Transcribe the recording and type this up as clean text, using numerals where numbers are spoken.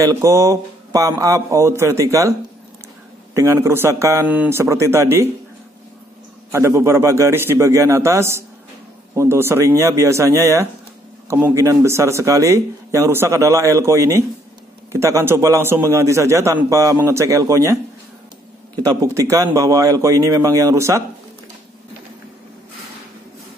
Elko pump up out vertical dengan kerusakan seperti tadi. Ada beberapa garis di bagian atas. Untuk seringnya biasanya ya, kemungkinan besar sekali yang rusak adalah elko ini. Kita akan coba langsung mengganti saja tanpa mengecek elkonya. Kita buktikan bahwa elko ini memang yang rusak.